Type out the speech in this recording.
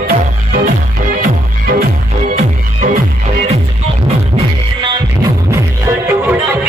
(no speech)